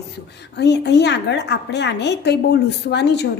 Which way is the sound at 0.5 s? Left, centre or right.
Left.